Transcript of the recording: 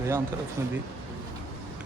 Yan tarafına bir.